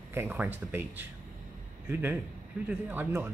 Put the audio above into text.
Getting quaint to the beach. Who knew? Who did it? I've not.